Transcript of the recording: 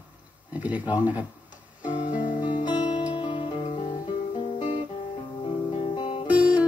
ให้พี่เล็กร้องนะครับ